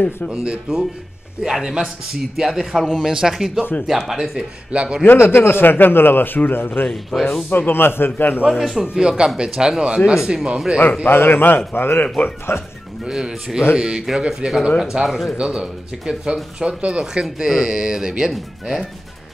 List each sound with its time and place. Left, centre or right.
0.3 s speech: centre
5.0 s a man's voice: left
6.9 s speech: centre
7.4 s a man's voice: left
8.5 s speech: centre
11.1 s a man's voice: left
13.0 s speech: centre
15.0 s speech: centre
15.3 s speech: centre